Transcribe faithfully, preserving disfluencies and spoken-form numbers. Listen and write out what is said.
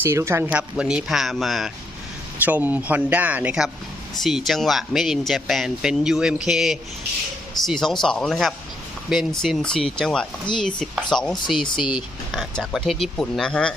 ซีทุกท่านครับ วันนี้พามา ชม Honda นะครับ สี่ จังหวะ Made in Japan เป็น UMK สี่สองสอง นะครับ เบนซิน สี่ จังหวะ ยี่สิบสอง ซีซี จากประเทศญี่ปุ่นนะฮะ